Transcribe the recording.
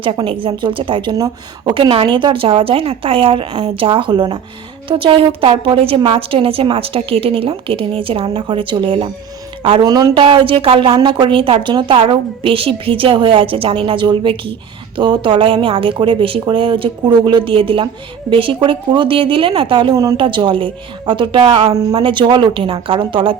এখন এক্সাম চলছে, তাই জন্য ওকে না নিয়ে তো আর যাওয়া যায় না, তাই আর যাওয়া হলো না। তো যাই হোক, তারপরে যে মাছটা এনেছে মাছটা কেটে নিলাম, কেটে নিয়ে যে রান্নাঘরে চলে এলাম। আর উনুনটা ওই যে কাল রান্না করিনি তার জন্য তো আরও বেশি ভিজে হয়ে আছে, জানি না জ্বলবে কি। তো তলায় আমি আগে করে বেশি করে ওই যে কুড়োগুলো দিয়ে দিলাম। বেশি করে কুড়ো দিয়ে দিলে না তাহলে উনুনটা জ্বলে, অতটা মানে জল ওঠে না, কারণ তলার।